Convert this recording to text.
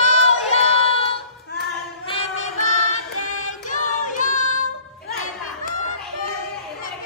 Happy birthday to you.